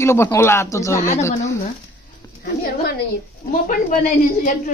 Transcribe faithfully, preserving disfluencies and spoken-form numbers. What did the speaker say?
Kilo बनाउला त। बनाउन। म पनि बनाइदिन्छु। यत्रो।